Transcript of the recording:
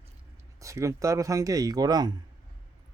지금 따로 산 게 이거랑.